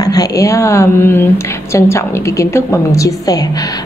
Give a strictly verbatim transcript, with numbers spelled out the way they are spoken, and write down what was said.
Hãy um, trân trọng những cái kiến thức mà mình chia sẻ.